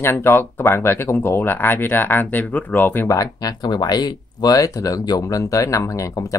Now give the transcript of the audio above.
Nhanh cho các bạn về cái công cụ là Avira Antivirus Pro phiên bản 2017 với thời lượng dùng lên tới năm 2000.